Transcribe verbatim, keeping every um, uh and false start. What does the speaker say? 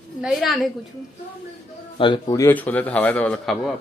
नहीं रांधे कुछ। अच्छा पूरी और छोले तो हवाई तो वाला खाबो।